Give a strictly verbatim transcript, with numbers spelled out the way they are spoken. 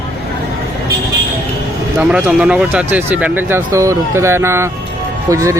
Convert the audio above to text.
তো আমরা চন্দননগর চার্চে এসেছি। ব্যান্ডেল চার্চ তো ঢুকতে দেয় না পঁচিশে।